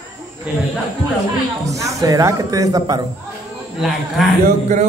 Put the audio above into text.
De verdad, pura agüita. ¿Será que te destaparon? La carne. Yo creo.